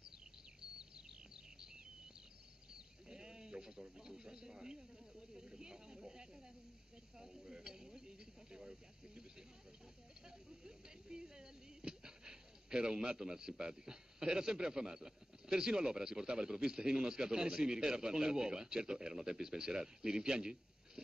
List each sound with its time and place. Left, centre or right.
0.6 s a sound: centre
2.7 s sheep: centre
7.2 s speech: centre
10.6 s speech: centre